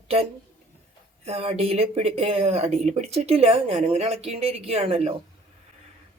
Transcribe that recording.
അടിയിൽ പിടിച്ചിട്ടില്ല, ഞാനിങ്ങനെ ഇളക്കിക്കൊണ്ടിരിക്കുകയാണല്ലോ.